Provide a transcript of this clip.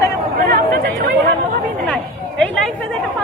মানে আমরা যে বলার মতো নাই এই লাইফে। যেটা।